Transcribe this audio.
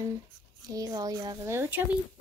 There you go, you have a little chubby.